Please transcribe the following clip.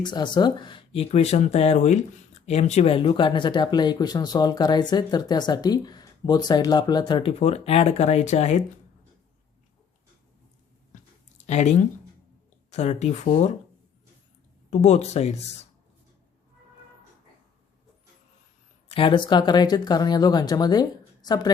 असं इक्वेशन तयार होईल. एमची व्हॅल्यू काढण्यासाठी आपल्याला इक्वेशन सॉल्व करायचं आहे, तर त्यासाठी बोथ साईडला आपल्याला 34 ॲड करायचे आहेत. Adding 34 to both sides. ॲडच का करायचे? कारण या दोघांच्यामध्ये सबट्रॅक्ट.